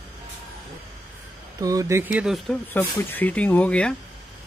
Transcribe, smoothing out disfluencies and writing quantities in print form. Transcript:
तो देखिए दोस्तों, सब कुछ फिटिंग हो गया।